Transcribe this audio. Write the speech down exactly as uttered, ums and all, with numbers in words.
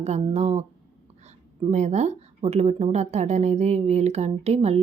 గంధం మీద బొట్లు పెట్టినప్పుడు ఆ తడి అనేది వేలికంటి మళ్ళీ.